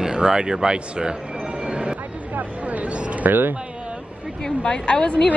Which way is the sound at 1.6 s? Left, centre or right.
Right.